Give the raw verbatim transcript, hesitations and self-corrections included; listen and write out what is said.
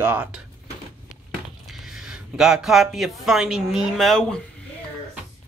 Got. Got a copy of Finding Nemo.